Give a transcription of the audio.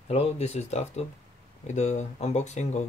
Hello, this is Duftube with the unboxing of